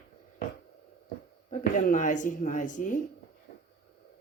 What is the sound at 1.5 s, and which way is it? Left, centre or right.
Speech, left.